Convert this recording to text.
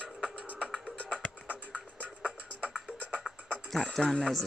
That downloads the